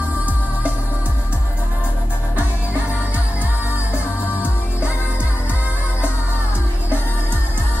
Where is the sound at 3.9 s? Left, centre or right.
Left.